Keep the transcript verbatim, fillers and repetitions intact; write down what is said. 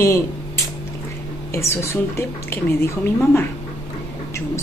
Y eso es un tip que me dijo mi mamá. Yo no